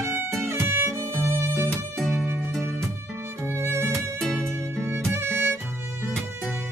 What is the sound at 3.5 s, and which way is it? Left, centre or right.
Music, right.